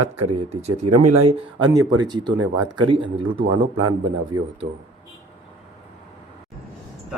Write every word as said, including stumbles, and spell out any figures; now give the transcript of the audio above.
વાત કરી હતી, જેથી રમીલાએ અન્ય પરિચિતોને વાત કરી અને લૂંટવાનો પ્લાન બનાવ્યો હતો.